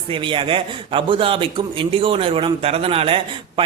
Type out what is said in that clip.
சேவையாக அபுதாபிக்கும் இண்டிகோ நிறுவனம் தரதுனால.